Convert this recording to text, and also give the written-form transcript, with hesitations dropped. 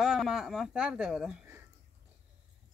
Más tarde, ¿verdad?